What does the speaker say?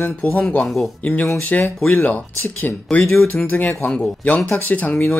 보험 광고, 임영웅 씨의 보일러, 치킨, 의류 등등의 광고, 영탁씨 장민호